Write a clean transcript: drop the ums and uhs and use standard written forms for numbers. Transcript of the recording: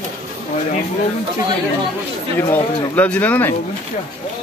26 ming. Labzilar ne?